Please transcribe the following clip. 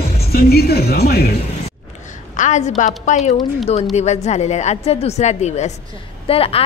संगीत रामायण. आज बाप्पा येऊन 2 दिवस झालेले आहेत. आजचा दुसरा दिवस. तर.